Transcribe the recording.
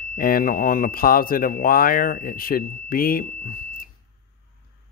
And on the positive wire, it should beep.